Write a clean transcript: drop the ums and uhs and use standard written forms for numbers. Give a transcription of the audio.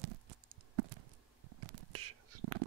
Just.